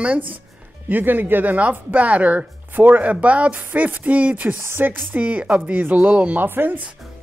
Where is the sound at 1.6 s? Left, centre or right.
Right.